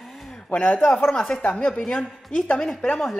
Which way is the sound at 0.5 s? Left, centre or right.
Left.